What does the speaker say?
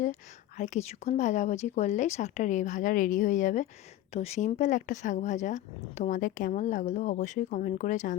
আর কিছুক্ষণ ভাজাভুজি করলেই শাকটা ভাজা রেডি হয়ে যাবে। তো সিম্পল একটা শাক ভাজা, তোমাদের কেমন লাগলো অবশ্যই কমেন্ট করে জানাও।